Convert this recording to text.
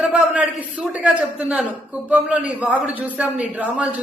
చంద్రబాబు నాయుడికి సూటిగా చెప్తున్నాను, కుప్పంలో నీ వాగుడు చూసాం, నీ డ్రామాలు.